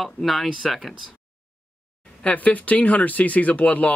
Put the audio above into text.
90 seconds. At 1500 cc's of blood loss,